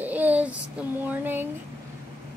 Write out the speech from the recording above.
Is the morning.